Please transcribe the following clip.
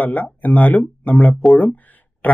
അല്ല, എന്നാലും നമ്മളെപ്പോഴും.